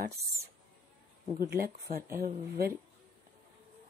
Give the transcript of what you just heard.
Good luck for every.